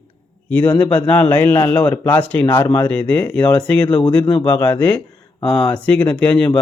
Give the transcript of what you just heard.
இது வந்து பார்த்தீங்கன்னா லைலானில் ஒரு பிளாஸ்டிக் நார் மாதிரி. இது அவ்வளோ சீக்கிரத்தில் உதிர்ந்தும் போகாது, சீக்கிரம் தேஞ்சும்.